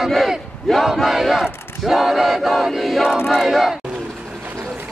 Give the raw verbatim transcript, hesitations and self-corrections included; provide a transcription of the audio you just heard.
Ya me ye, şaredarî ya me ye.